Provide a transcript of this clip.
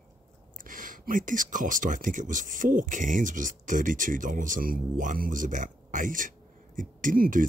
Mate, this cost, I think it was 4 cans was $32 and one was about 8. It didn't do